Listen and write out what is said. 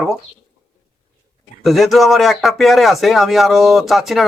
তো যেহেতু আমার একটা পেয়ারে আছে, আমি আরো চাচ্ছি না।